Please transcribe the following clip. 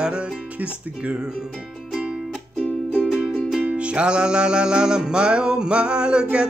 Gotta kiss the girl. Sha la la la la la, my oh my, look at